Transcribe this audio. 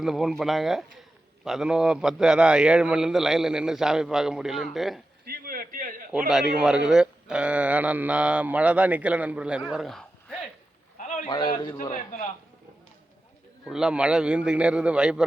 Phone பண்ணாங்க. 11 10, அதான் 7 மணிலேருந்து லைனில் நின்று சாமி பார்க்க முடியலன்ட்டு கூட்டம் அதிகமாக இருக்குது. ஆனால் நான் மழை தான் நிற்கலை நண்பர்களே. இது பாருங்க, மழை எப்படி இருக்குது பாருங்க. ஃபுல்லாக மழை வீழ்ந்துக்கினே இருக்குது. வைப்பர்.